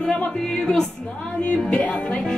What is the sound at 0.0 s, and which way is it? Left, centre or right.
Music, centre.